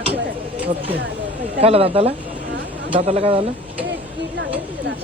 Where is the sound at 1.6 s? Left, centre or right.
Right.